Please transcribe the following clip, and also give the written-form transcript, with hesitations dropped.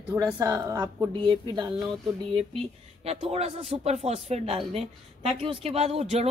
थोड़ा सा आपको डीएपी डालना हो तो डीएपी या थोड़ा सा सुपर फॉस्फेट डाल दें, ताकि उसके बाद वो जड़ों।